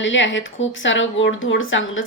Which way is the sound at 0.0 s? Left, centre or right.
Left.